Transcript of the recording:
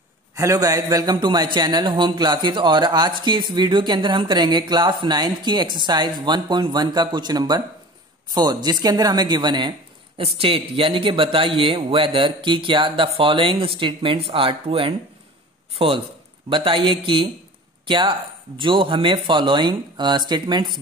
Hello guys, welcome to my channel home classes. और आज की इस वीडियो के अंदर हम करेंगे क्लास 9th की एक्सरसाइज 1.1 का क्वेश्चन नंबर 4, जिसके अंदर हमें गिवन है स्टेट, यानी कि बताइए वेदर की क्या the following statements are true and false. बताइए कि क्या जो हमें फॉलोइंग स्टेटमेंट्स।